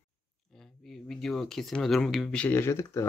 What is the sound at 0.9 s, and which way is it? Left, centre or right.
Speech, centre.